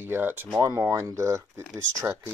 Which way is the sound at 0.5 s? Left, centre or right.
Right.